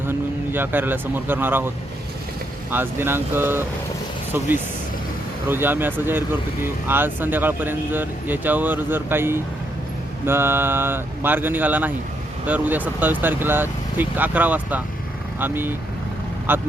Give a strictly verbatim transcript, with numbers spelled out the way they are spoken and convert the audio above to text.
दहन या कार्यालयासमोर करणार आहोत. आज दिनांक सव्वीस रोजी आम्ही असं जाहीर करतो की आज संध्याकाळपर्यंत जर याच्यावर जर काही अ, मार्ग निघाला नाही तर उद्या सत्तावीस तारखेला ठीक अकरा वाजता आम्ही आत्म.